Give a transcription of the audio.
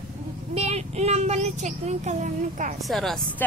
2 નંબરની ચેકિંગ કલરની કાર. સરસ.